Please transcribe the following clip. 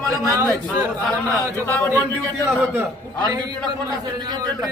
कोण ड्युटीला होतं?